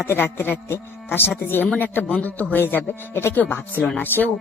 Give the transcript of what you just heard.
রাখতে রাখতে তার সাথে যে এমন একটা বন্ধুত্ব হয়ে যাবে এটা কেউ ভাবছিল না। সেও।